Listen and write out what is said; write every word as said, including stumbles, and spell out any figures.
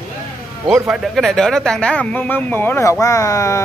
Ủa phải cái này đỡ nó tan đá mới mới mới nó học á.